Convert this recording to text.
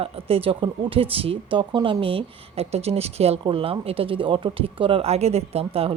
যখন উঠেছি তখন আমি একটা জিনিস খেয়াল করলাম, এটা যদি অটো ঠিক করার আগে দেখতাম তাহলে।